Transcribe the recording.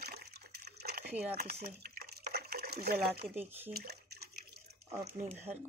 फिर आप इसे जला के देखिए और अपने घर।